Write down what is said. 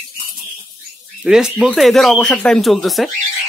Rest বলতে এদের অবসর টাইম চলতেছে।